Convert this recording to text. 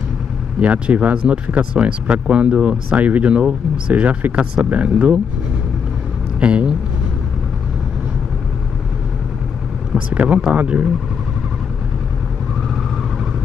E ativar as notificações para quando sair vídeo novo, você já ficar sabendo. Hein? Mas fique à vontade, viu?